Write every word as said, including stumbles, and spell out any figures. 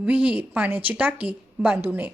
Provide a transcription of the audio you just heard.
विहीर, पाण्याची टाकी बांधू नये.